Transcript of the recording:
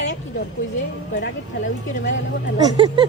একই ডর কই যে রাগের ঠেলা উইকেটে মেরে নেবো।